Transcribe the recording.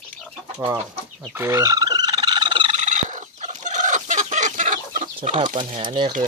ก็มาเจอ สภาพปัญหาเนี่ยคือ